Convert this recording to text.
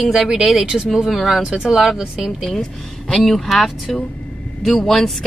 Things every day, they just move them around, so it's a lot of the same things, and you have to do one schedule.